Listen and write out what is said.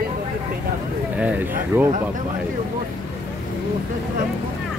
É show, papai.